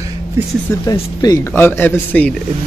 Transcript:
This is the best thing I've ever seen in